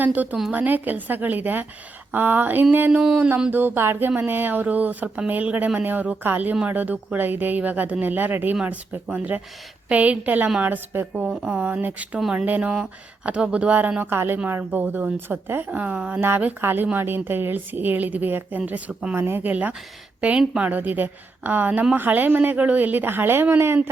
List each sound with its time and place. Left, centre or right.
0.0 s a woman's voice: right
12.6 s speech: centre
14.0 s a woman's voice: right
15.7 s speech: right
16.6 s a woman's voice: right
19.1 s speech: right; by 20.4 s centre
20.6 s a woman's voice: right